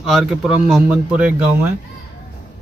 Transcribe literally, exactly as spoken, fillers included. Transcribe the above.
Are के पुरम मोहम्मदपुर एक गांव है।